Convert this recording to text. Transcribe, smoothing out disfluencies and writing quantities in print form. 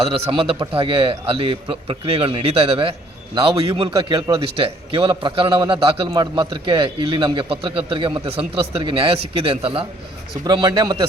ಅದರ ಸಂಬಂಧಪಟ್ಟ ಹಾಗೆ ಅಲ್ಲಿ ಪ್ರಕ್ರಿಯೆಗಳು ನಡೀತಾ ಇದ್ದಾವೆ. ನಾವು ಈ ಮೂಲಕ ಕೇಳ್ಕೊಳ್ಳೋದಿಷ್ಟೇ, ಕೇವಲ ಪ್ರಕರಣವನ್ನು ದಾಖಲು ಮಾಡಿದ ಮಾತ್ರಕ್ಕೆ ಇಲ್ಲಿ ನಮಗೆ ಪತ್ರಕರ್ತರಿಗೆ ಮತ್ತು ಸಂತ್ರಸ್ತರಿಗೆ ನ್ಯಾಯ ಸಿಕ್ಕಿದೆ ಅಂತಲ್ಲ. ಸುಬ್ರಹ್ಮಣ್ಯ ಮತ್ತು